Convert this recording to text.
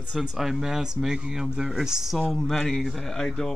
Since I'm mass making them, there is so many that I don't